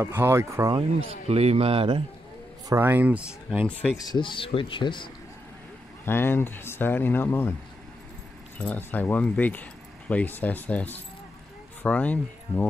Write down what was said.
High Crimes, Blue Murder, frames and fixes, switches, and certainly not mine. So that's a one big police SS frame,